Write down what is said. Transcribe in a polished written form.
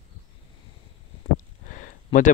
Mate.